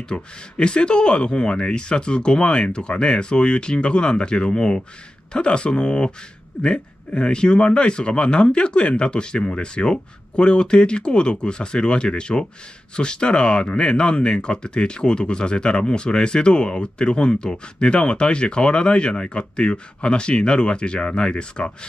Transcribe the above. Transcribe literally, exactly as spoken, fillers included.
と。エセ同和の本はね、一冊ごまん円とかね、そういう金額なんだけども、ただその、ね、ヒューマンライツとか、まあ何百円だとしてもですよ。これを定期購読させるわけでしょ。そしたら、あのね、何年かって定期購読させたら、もうそれはエセ動画を売ってる本と値段は大して変わらないじゃないかっていう話になるわけじゃないですか。